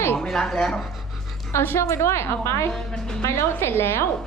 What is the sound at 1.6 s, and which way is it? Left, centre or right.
A woman's voice, left.